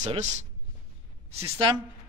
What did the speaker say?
Basarız. Sistem.